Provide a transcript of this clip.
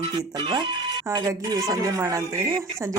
ಇತ್ತಲ್ವ, ಹಾಗಾಗಿ ಸಂಜೆ ಮಾಡೋಣ ಅಂತೇಳಿ ಸಂಜೆ.